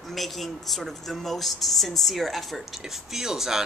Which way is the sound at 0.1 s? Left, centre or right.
Centre.